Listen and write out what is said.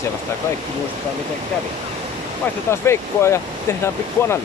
Vastaan kaikki muistetaan, miten kävi. Vaihdetaan veikkoa ja tehdään pikku analyysi.